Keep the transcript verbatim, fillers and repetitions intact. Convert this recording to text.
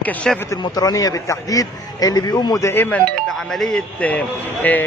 كشافة المطرانية بالتحديد اللي بيقوموا دائما بعملية.